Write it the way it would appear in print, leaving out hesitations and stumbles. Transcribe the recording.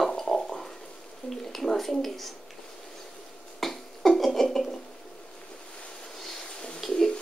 Oh, you look at my fingers. Thank you.